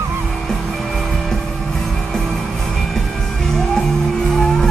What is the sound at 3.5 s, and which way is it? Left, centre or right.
Music, centre.